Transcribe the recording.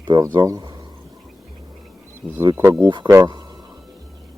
Sprawdzam. Zwykła główka.